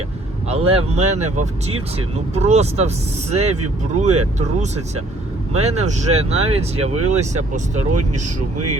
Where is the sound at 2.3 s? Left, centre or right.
Right.